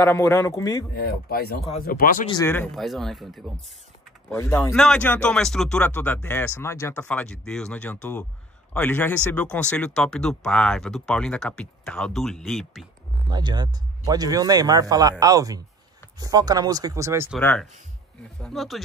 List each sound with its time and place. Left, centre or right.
0.0 s speech: centre
0.9 s speech: left
2.3 s speech: centre
13.3 s speech: centre
17.4 s speech: centre